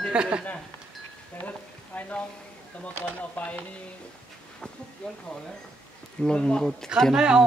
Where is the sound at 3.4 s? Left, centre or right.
Left.